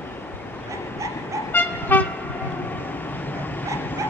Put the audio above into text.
(no speech)